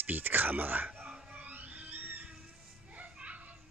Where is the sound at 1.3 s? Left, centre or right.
Right.